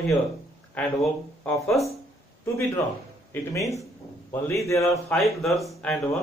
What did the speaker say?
Here and one of us to be drowned. It means only there are five brothers and one.